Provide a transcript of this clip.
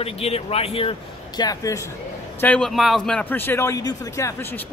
To get it right here, catfish. Tell you what, Miles, man, I appreciate all you do for the catfishing sport.